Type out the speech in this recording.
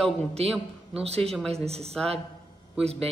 Algum tempo não seja mais necessário. Pois bem.